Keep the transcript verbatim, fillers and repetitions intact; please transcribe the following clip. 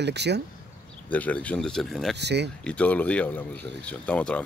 ¿Elección? De reelección de Sergio Uñac. Sí. Y todos los días hablamos de reelección. Estamos trabajando.